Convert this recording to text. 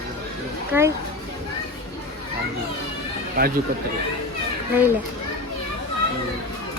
કઈ? કાજુ કતરી. લઈ લે.